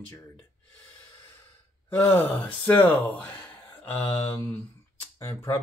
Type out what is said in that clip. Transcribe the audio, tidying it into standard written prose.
Injured. I'm probably